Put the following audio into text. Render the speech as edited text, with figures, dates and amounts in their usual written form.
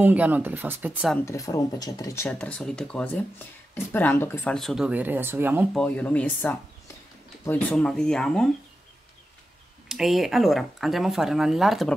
Unghia, non te le fa spezzare, non te le fa rompere, eccetera eccetera, solite cose, e sperando che fa il suo dovere. Adesso vediamo un po', io l'ho messa, poi insomma vediamo. E allora andremo a fare una nail art.